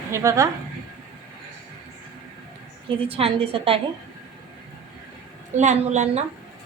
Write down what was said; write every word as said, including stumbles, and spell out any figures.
हे बघा, किती छान दिसत आहे लहान मुलांना.